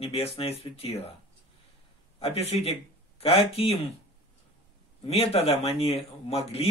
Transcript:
Небесные светила. Опишите, каким методом они могли.